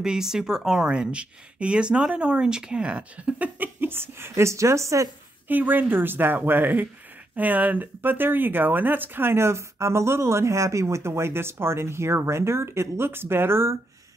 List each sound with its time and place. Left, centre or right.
0.0 s speech: centre; by 5.1 s right
5.5 s speech: right